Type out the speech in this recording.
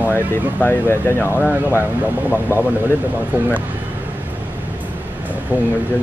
Ngoài tiệm thuốc tây về cho nhỏ đó các bạn, bỏ vào nửa lít các bạn phun này, phun.